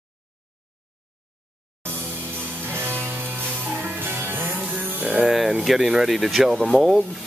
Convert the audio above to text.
And getting ready to gel the mold.